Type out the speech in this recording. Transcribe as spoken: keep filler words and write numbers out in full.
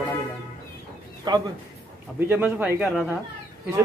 बड़ा मिला। कब? अभी जब मैं सफाई कर रहा था।